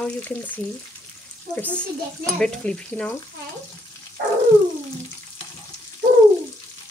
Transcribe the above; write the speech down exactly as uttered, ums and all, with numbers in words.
Now you can see it's a bit fluffy now.